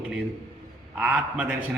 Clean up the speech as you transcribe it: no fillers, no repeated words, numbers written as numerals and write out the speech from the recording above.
లేదు. ఆత్మదర్శనం.